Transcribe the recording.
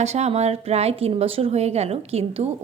আসা আমার প্রায় 3 বছর হয়ে গেল, কিন্তু